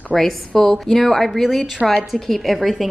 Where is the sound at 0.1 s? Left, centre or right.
Centre.